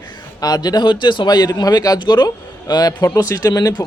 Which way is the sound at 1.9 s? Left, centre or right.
Left.